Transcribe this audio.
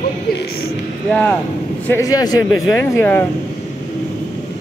Ja, ze zijn best weinig, ja.